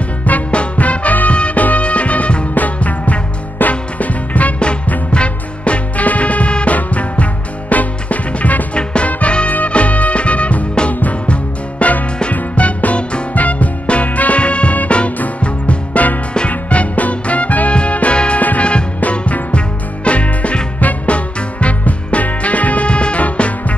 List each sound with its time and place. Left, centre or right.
0.2 s music: left